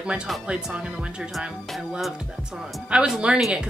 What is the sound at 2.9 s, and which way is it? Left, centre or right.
Speech, centre.